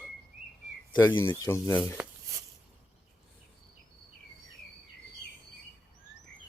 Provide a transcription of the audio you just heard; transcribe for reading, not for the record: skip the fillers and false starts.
Te liny ciągnęły.